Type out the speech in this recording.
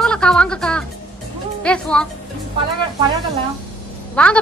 அக்கா வாங்கக்கா, பேசுவோம், பழகலாம். வாங்க.